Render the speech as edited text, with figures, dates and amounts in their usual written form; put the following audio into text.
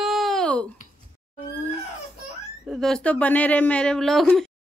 तो दोस्तों बने रहे मेरे ब्लॉग में।